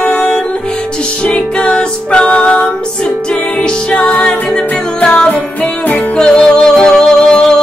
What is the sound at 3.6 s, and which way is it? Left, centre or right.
Music, left.